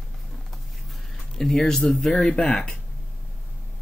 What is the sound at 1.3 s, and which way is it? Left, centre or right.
Speech, centre.